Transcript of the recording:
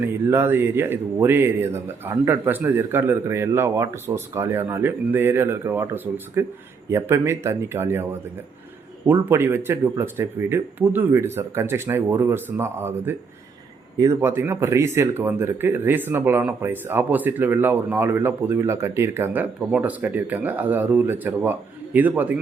இல்லாத ஏரியா இது ஒரே ஏரியா தாங்க. 100% ஏற்காடில் இருக்கிற எல்லா வாட்டர் சோர்ஸ் காலியானாலையும் இந்த ஏரியாவில் இருக்கிற வாட்டர் சோர்ஸுக்கு எப்போயுமே தண்ணி காலியாகாதுங்க. உள்படி வச்ச டூப்ளெக்ஸ் டைப் வீடு, புது வீடு சார். கன்ஸ்ட்ரக்ஷன் ஆகி ஒரு வருஷம் தான் ஆகுது. இது பார்த்திங்கன்னா இப்போ ரீசேலுக்கு வந்திருக்கு. ரீசனபிளான ப்ரைஸ். ஆப்போசிட்டில் வில்லா ஒரு 4 வில்லா புது வில்லா கட்டியிருக்காங்க, ப்ரொமோட்டர்ஸ் கட்டியிருக்காங்க. அது 60 லட்ச ரூபா. இது பார்த்திங்கன்னா.